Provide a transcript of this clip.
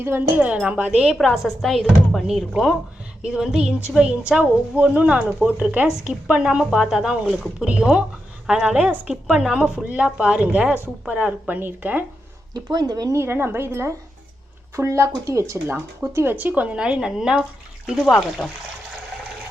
இது வந்து நம்ம அதே ப்ராசஸ் தான் இதுக்கும் பண்ணியிருக்கோம். இது வந்து இன்ச் பை இன்ச்சாக ஒவ்வொன்றும் நான் போட்டிருக்கேன். ஸ்கிப் பண்ணாமல் பார்த்தா தான் உங்களுக்கு புரியும். அதனால் ஸ்கிப் பண்ணாமல் ஃபுல்லாக பாருங்கள். சூப்பராக பண்ணியிருக்கேன். இப்போது இந்த வெந்நீரை நம்ம இதில் ஃபுல்லாக குத்தி வச்சிடலாம். குத்தி வச்சு கொஞ்ச நாள் நல்லா இதுவாகட்டும்.